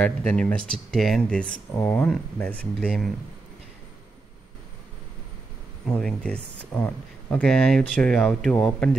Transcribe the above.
Then you must turn this on by simply moving this on. Okay, I will show you how to open.